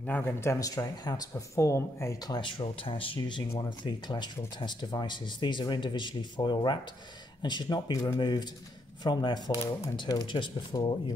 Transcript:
I'm now going to demonstrate how to perform a cholesterol test using one of the cholesterol test devices. These are individually foil wrapped and should not be removed from their foil until just before you